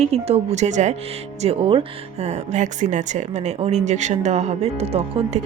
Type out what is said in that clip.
কিন্তু ও বুঝে যায় যে ওর ভ্যাকসিন আছে, মানে ওর ইঞ্জেকশন দেওয়া হবে। তো তখন থেকে।